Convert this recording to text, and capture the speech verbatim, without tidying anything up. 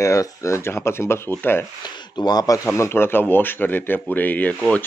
जहाँ पर सिम्बा सोता है तो वहाँ पर हम लोग थोड़ा सा वॉश कर देते हैं पूरे एरिया को।